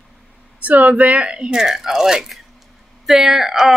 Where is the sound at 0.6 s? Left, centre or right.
Right.